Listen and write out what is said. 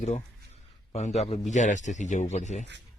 મિત્રો, પરંતુ આપણે બીજા રસ્તેથી જવું પડશે.